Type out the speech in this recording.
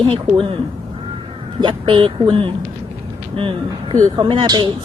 ให้คุณ อยากเปย์คุณ คือเขาไม่ได้ไป